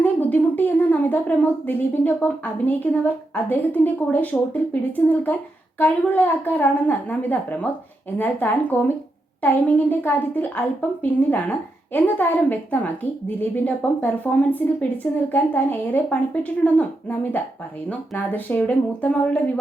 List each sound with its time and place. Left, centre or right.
0.0 s a woman's voice: left
18.2 s a woman's voice: left